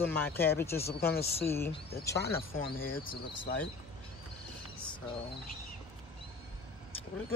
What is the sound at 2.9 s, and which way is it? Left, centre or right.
Speech, centre.